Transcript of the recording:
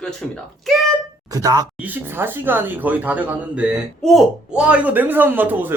끝입니다. 끝! 그닥. 24시간이 거의 다 돼가는데, 오! 와, 이거 냄새 한번 맡아보세요.